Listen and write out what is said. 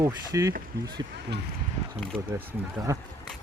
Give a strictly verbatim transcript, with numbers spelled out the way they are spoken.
아홉 시 이십 분 정도 됐습니다.